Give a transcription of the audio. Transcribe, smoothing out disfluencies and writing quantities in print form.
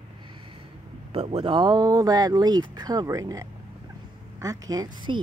But with all that leaf covering it, I can't see